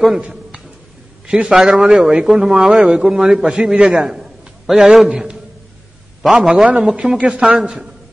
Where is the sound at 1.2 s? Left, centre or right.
Centre.